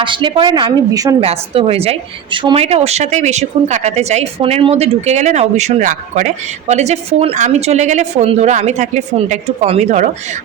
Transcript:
আসলে পরে না আমি ভীষণ ব্যস্ত হয়ে যাই, সময়টা ওর সাথেই বেশিক্ষণ কাটাতে চাই। ফোনের মধ্যে ঢুকে গেলে না ও ভীষণ রাগ করে, বলে যে ফোন আমি চলে গেলে ফোন ধরো, আমি থাকলে ফোনটা একটু কমই ধরো।